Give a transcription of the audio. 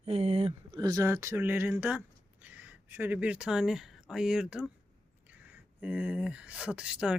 Özel türlerinden. Şöyle bir tane ayırdım. Satışta.